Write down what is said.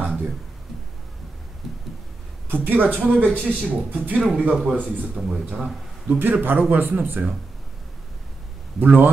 안 돼요. 부피가 1575, 부피를 우리가 구할 수 있었던 거였잖아. 높이를 바로 구할 수는 없어요. 물론.